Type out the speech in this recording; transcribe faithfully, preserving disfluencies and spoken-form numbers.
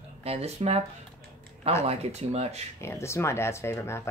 And this map, I don't like it too much. Yeah, this is my dad's favorite map.